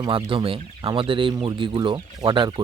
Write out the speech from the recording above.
মাধ্যমে আমাদের এই মুরগিগুলো অর্ডার।